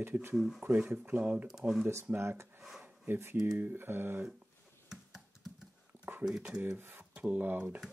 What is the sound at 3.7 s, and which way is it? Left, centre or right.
Speech, right.